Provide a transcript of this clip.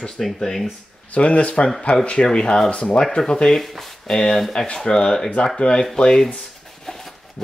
Interesting things. So in this front pouch here we have some electrical tape and extra X-Acto knife blades.